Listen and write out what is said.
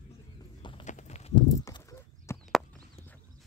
(no speech)